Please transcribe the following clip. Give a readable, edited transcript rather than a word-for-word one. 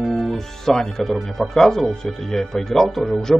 Сани, который мне показывал все это, я и поиграл тоже, уже